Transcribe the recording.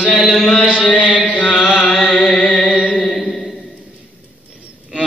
المشرقين.